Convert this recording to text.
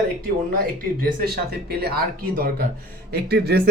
একটি ওড়না একটি ড্রেসের সাথে পেলে আর কি দরকার? একটি ড্রেসের।